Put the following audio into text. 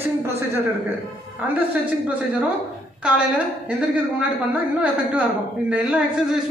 Procedure இருக்குது. அந்த stretching ப்ரொசீஜரும் காலையில் எந்திரிக்கிறதுக்கு முன்னாடி பண்ணால் இன்னும் எஃபெக்டிவாக இருக்கும். இந்த எல்லா எக்ஸசைஸும்.